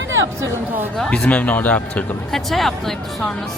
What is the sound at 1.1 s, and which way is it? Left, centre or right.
A man's voice, centre.